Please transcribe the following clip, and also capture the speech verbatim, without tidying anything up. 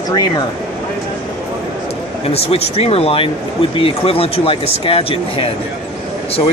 Streamer. And the switch streamer line would be equivalent to like a Skagit head. So.